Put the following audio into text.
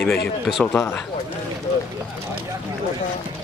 Aí, minha gente, o pessoal tá.